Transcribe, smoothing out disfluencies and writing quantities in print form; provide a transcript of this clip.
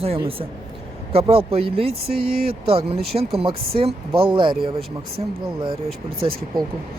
Знайомився. Капрал поліції, так, Мельниченко Максим Валерійович. Максим Валерійович, поліцейський полку.